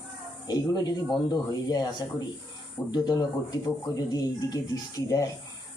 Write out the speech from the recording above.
এইগুলো যদি বন্ধ হয়ে যায়, আশা করি ঊর্ধ্বতন কর্তৃপক্ষ যদি এই দিকে দৃষ্টি দেয়।